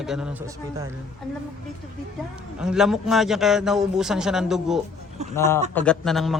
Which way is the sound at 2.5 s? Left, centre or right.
Centre.